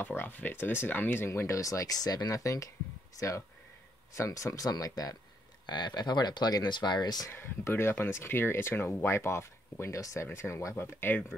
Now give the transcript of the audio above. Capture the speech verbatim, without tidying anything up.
Off of it. So this is, I'm using Windows like seven, I think. So some, some something like that. Uh, if, if I were to plug in this virus, boot it up on this computer, it's gonna wipe off Windows seven. It's gonna wipe up every